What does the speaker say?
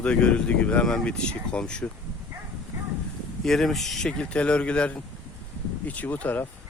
Burada görüldüğü gibi hemen bitişik komşu. Yerimiz şu şekil, tel örgülerin içi bu taraf.